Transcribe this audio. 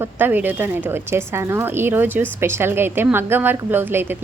కొత్త వీడియోతో అయితే వచ్చేసాను. ఈరోజు స్పెషల్గా అయితే మగ్గం వర్క్ బ్లౌజులు అయితే.